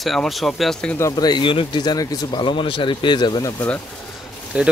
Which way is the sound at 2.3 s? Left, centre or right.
Left.